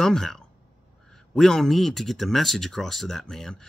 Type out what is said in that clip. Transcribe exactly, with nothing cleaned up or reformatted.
Somehow. We all need to get the message across to that man.